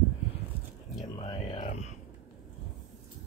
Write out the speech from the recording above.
Get my